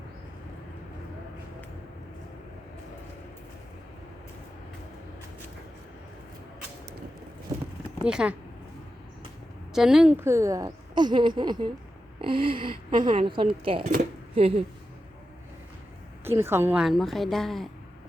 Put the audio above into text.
นี่ค่ะ จะนึ่งเผือก อาหารคนแก่ กินของหวานไม่ค่อยได้